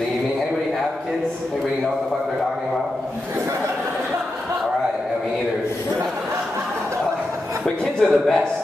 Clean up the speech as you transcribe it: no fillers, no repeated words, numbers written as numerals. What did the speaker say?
The evening. Anybody have kids? Anybody know what the fuck they're talking about? All right, I mean neither. But kids are the best.